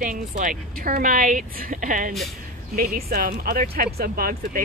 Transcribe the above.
Things like termites and maybe some other types of bugs that they